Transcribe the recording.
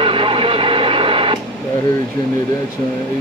I heard you in there that time.